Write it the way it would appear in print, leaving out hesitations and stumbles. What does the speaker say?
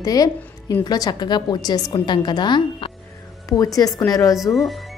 అయితే ఇంట్లో చక్కగా పూజ చేసుకుంటాం కదా. పూజ చేసుకునే రోజు.